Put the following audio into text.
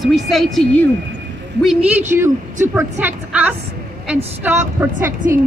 We say to you, we need you to protect us and stop protecting.